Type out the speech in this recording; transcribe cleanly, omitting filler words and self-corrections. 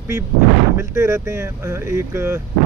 भी मिलते रहते हैं। एक।